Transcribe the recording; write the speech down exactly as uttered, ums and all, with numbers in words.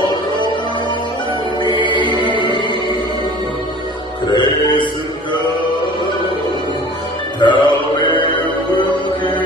Crezând că pe-al meu.